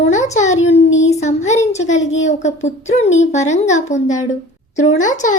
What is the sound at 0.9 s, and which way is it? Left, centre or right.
Speech, left.